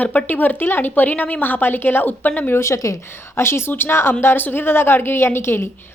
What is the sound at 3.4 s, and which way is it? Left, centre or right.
Speech, left.